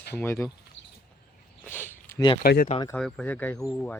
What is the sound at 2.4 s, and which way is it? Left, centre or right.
Speech, left.